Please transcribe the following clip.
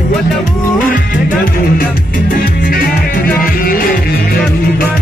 Walabuun.